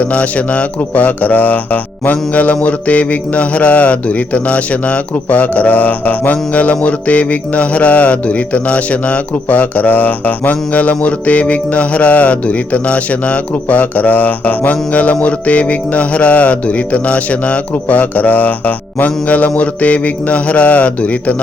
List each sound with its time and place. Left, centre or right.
0.0 s speech: left
2.6 s mantra: left